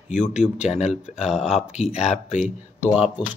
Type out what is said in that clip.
YouTube channel आपकी app पे, तो आप उस।